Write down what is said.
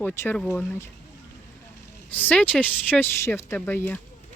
О, червоний. Все чи щось ще в тебе є?